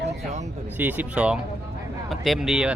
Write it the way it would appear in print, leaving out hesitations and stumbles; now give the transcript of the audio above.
42 มันเต็มดี